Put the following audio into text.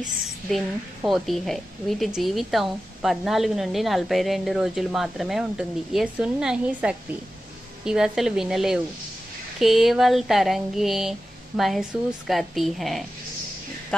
దిన్ హోతీ high. వీటి జీవితం 14 నుండి 42 రోజులు మాత్రమే ఉంటుంది. ఏ సున్ నహీ సక్తి, ఇవి అసలు వినలేవు. కేవల్ తరంగే మహసూస్ కర్తీ హై.